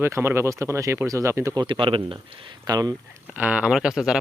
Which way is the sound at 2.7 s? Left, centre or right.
Right.